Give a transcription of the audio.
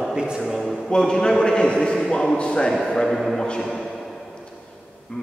Bitter old. Well, do you know what it is? This is what I would say for everyone watching.